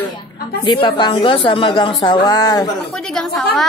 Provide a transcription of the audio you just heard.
Di Papanggo sama Gang Sawal. Aku di Gang Sawal.